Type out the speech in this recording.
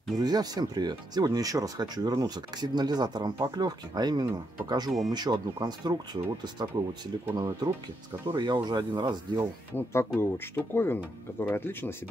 Друзья, всем привет! Сегодня еще раз хочу вернуться к сигнализаторам поклевки, а именно покажу вам еще одну конструкцию вот из такой вот силиконовой трубки, с которой я уже один раз сделал вот такую вот штуковину, которая отлично себя